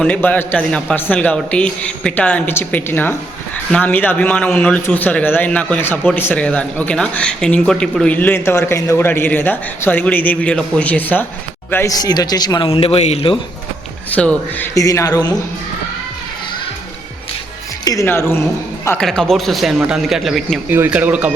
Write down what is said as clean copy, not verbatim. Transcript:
ఉండే, బట్ అది నా పర్సనల్ కాబట్టి పెట్టాలనిపించి పెట్టిన. నా మీద అభిమానం ఉన్నోళ్ళు చూస్తారు కదా, నాకు కొంచెం సపోర్ట్ ఇస్తారు కదా అని, ఓకేనా. నేను ఇంకోటి ఇప్పుడు ఇల్లు ఎంతవరకు అయిందో కూడా అడిగారు కదా, సో అది కూడా ఇదే వీడియోలో పోస్ట్ చేస్తా. గైస్ ఇది వచ్చేసి మనం ఉండబోయే ఇల్లు. సో ఇది నా రూము, ఇది నా రూము. అక్కడ కబోర్డ్స్ వస్తాయి అనమాట, అందుకే అట్లా పెట్టినాం. ఇగో ఇక్కడ కూడా కబోర్డ్.